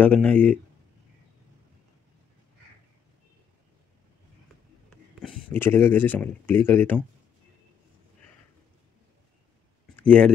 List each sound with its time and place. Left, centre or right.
0.0 s speech: centre
5.6 s speech: centre
9.9 s speech: centre